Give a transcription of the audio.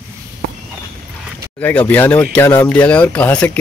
का एक अभियान है और क्या नाम दिया गया और कहाँ से?